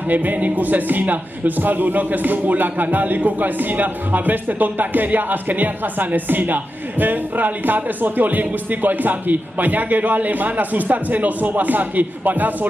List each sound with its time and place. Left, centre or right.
0.1 s a man's voice: right